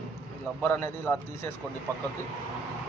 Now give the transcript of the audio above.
ఈ రబ్బర్ అనేది ఇలా తీసేసుకోండి పక్కకి.